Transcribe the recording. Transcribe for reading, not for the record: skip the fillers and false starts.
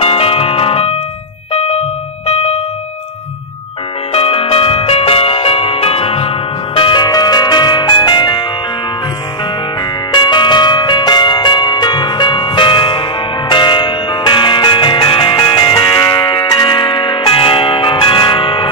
(no speech)